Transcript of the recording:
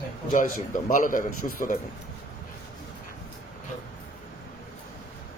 জয় শিবধাম। ভালো থাকবেন, সুস্থ থাকুন।